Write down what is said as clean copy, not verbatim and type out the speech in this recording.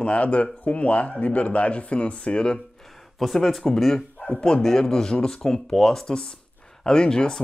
Jornada rumo à liberdade financeira. Você vai descobrir o poder dos juros compostos. Além disso,